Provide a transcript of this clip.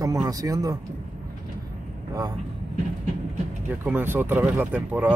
Estamos haciendo. Ya comenzó otra vez la temporada.